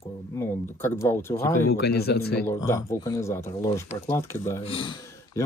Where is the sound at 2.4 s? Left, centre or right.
Centre.